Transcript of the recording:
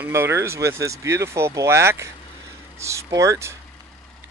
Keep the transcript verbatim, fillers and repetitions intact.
Motors with this beautiful black sport.